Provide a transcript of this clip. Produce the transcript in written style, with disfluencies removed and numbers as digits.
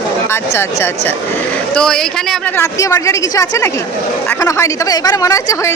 আচ্ছা আচ্ছা আচ্ছা। তো এইখানে আপনাদের আত্মীয় বাড়ি টাড়ি কিছু আছে নাকি? এখনো হয়নি, তবে এবারে মনে হচ্ছে হয়ে।